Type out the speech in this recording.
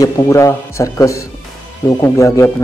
ये पूरा सर्कस लोगों के आगे अपना।